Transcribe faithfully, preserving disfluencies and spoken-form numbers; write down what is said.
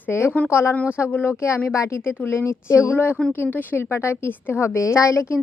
এখন কলার মোচাগুলোকে আমি বাটিতে তুলে নিচ্ছি। এগুলো এখন কিন্তু শিলপাটায় পিষতে হবে। চাইলে কিন্তু।